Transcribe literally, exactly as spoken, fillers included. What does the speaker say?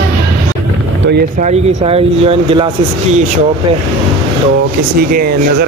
तो ये सारी की सारी जो है गिलासेस की शॉप है। तो किसी के नज़र।